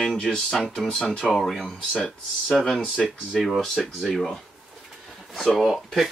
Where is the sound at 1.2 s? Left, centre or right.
Centre.